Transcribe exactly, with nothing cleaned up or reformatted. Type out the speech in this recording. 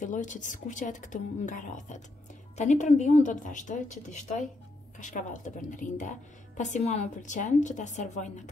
Filloj që të skuqet këtu nga rrathët. Tani përmbi unë do të vazhdoj që t'i shtoj kashkavall të bërë në rinde, pasi mua më pëlqen që ta servoj në.